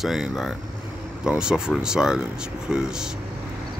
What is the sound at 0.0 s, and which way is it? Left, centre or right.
Speech, centre.